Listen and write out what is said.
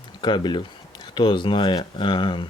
Кабелів. Хто знає.